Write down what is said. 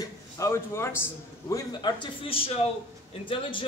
How it works? With artificial intelligence.